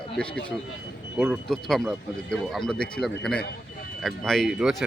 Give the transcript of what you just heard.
বেশ কিছু গরুর তথ্য আমরা আপনাদের দেব। আমরা দেখছিলাম এখানে এক ভাই রয়েছেন।